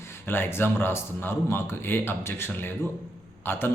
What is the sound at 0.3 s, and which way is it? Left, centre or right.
Speech, left.